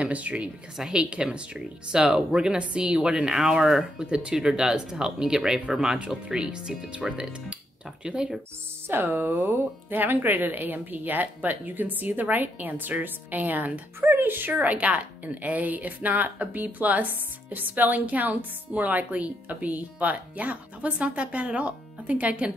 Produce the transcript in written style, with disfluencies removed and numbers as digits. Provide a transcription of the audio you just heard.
Chemistry because I hate chemistry. So we're gonna see what an hour with a tutor does to help me get ready for module 3, see if it's worth it. Talk to you later. So they haven't graded AMP yet, but you can see the right answers, and pretty sure I got an A, if not a B plus. If spelling counts, more likely a B. But yeah, that was not that bad at all. I think I can